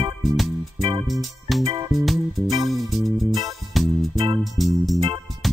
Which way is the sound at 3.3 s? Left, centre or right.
Centre.